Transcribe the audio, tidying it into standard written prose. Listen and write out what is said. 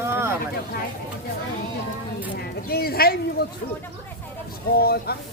จีไทยมีคนซื้อ พอทั้ง